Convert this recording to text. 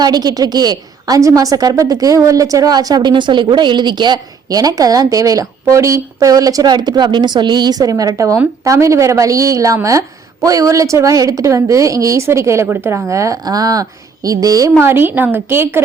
ஆடிக்கிட்டு இருக்கியே, 5 மாச கர்ப்பத்துக்கு 1 லட்ச ரூபா ஆச்சு அப்படின்னு சொல்லி கூட எழுதிக்க, எனக்கு அதெல்லாம் தேவையில்லை, போடி போய் 1 லட்ச ரூபா எடுத்துட்டு வா அப்படின்னு சொல்லி ஈஸ்வரி மிரட்டவும் தமிழ் வேற வழியே இல்லாம போய் 1 லட்ச ரூபாய் எடுத்துட்டு வந்து இங்க ஈஸ்வரி கையில கொடுத்துறாங்க. இதே மாதிரி நாங்க கேட்குற